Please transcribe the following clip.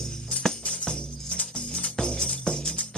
(no speech)